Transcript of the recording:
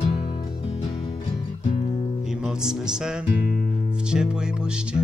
I mocny sen w ciepłej pościeli.